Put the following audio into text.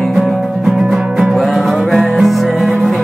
Well, rest in